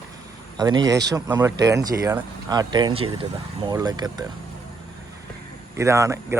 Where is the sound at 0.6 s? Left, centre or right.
Centre.